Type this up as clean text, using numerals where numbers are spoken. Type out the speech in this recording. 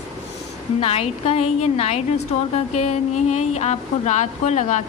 Night का है, ये नाइट रिस्टोर करके लिए है, ये आपको रात को लगा।